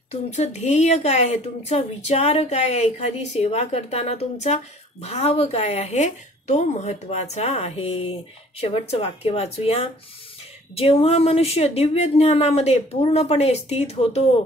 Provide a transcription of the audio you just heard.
तुमचं ध्येय काय आहे, तुमचा विचार काय आहे, एखादी सेवा करताना तुमचा भाव काय आहे, तो महत्वाचा आहे. शेवटचं वाक्य वाचूया. जेव्हा मनुष्य दिव्य ज्ञानामध्ये पूर्णपणे स्थित होतो.